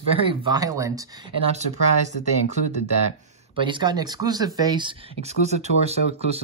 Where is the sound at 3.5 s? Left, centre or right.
Centre.